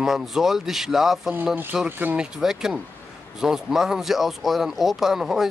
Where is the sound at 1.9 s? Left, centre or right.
Right.